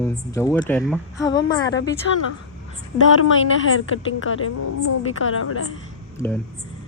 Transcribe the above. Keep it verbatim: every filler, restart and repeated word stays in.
જવું હોય ટ્રેનમાં. હવે મારે બી છે ને, દર મહિને હેર કટિંગ કરે, હું હું બી કરાવડાય. ડન.